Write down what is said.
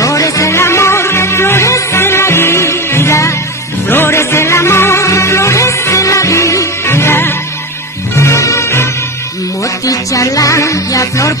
Florece el amor, florece la vida, florece el amor, florece la vida. Motichalán ya flor.